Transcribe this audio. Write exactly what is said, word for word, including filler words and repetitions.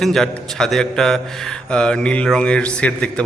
যার ছাদে একটা আহ, নীল রঙের সেট দেখতে।